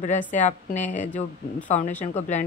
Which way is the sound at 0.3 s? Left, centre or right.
Left.